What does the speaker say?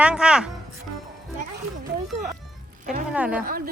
นั่งค่ะ เก็บให้หน่อยเลย